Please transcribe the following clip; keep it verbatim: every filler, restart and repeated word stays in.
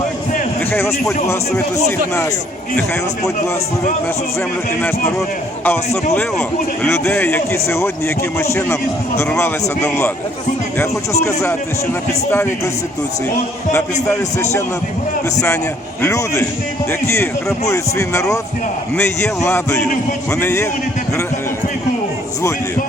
Нехай Господь благословить усіх нас, нехай Господь благословить нашу землю і наш народ, а особливо людей, які сьогодні якимось чином дорвалися до влади. Я хочу сказати, що на підставі Конституції, на підставі Священного Писання, люди, які грабують свій народ, не є владою, вони є гра- е, злодіями.